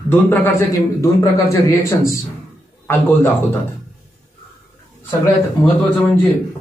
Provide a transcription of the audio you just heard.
दोन प्रकारच्या reactions alcohol दाखवतात. सगळ्यात महत्वाचं म्हणजे.